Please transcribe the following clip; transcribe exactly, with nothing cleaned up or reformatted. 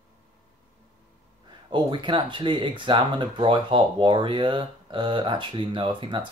Oh, we can actually examine a Brightheart warrior. Uh, actually, no, I think that's